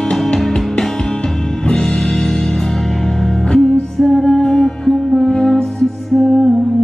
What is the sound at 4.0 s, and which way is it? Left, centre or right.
Music, centre.